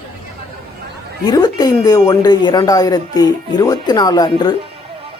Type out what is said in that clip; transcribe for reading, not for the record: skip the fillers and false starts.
25/1/2024 அன்று.